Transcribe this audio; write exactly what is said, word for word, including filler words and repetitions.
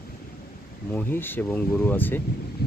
মহিষ এবং গরু আছে।